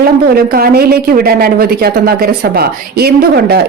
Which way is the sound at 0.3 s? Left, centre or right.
Right.